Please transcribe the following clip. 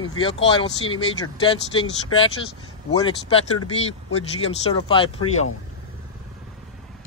Vehicle. I don't see any major dents, dings, scratches. Wouldn't expect there to be with GM certified pre-owned.